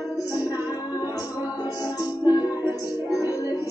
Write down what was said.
Somehow, sometimes you.